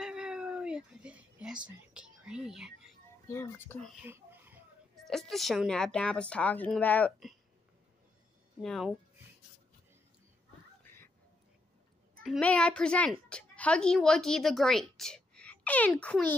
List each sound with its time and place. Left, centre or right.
0.0 s a sound: centre
3.3 s speech: centre
4.0 s speech: centre
8.6 s speech: centre
12.2 s a woman's voice: centre